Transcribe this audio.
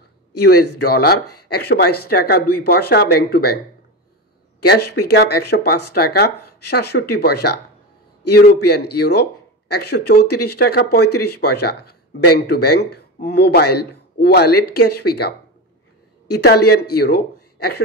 US dollar 122 টাকা 2 পয়সা bank to bank, cash pick up 105 টাকা 67 পয়সা। ইউরোপিয়ান ইউরো 134 টাকা 35 পয়সা bank to bank, mobile wallet cash pick up. Italian euro 100।